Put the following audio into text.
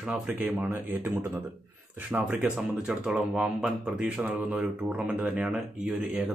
ദക്ഷിണാഫ്രിക്കയുമാണ് ഏറ്റുമുട്ടുന്നത്. ദക്ഷിണാഫ്രിക്കയെ സംബന്ധിച്ചിടത്തോളം വമ്പൻ പ്രതീക്ഷ നൽകുന്ന ഒരു ടൂർണമെൻറ്റ് തന്നെയാണ് ഈ ഒരു.